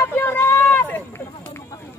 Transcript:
Love you, Rep!